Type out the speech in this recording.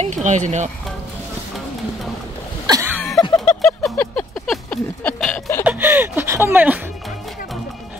땡겨가야지 내가. 엄마야.